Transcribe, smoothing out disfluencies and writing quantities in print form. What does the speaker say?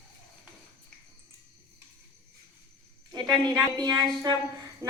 এটা নিরা পেঁয়াজ সব।